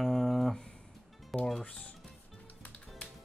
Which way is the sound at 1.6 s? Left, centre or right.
Left.